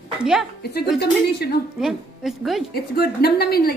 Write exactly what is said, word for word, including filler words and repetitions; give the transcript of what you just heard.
Yeah. It's a good combination. Oh. Yeah, it's good. It's good. Namnamin like.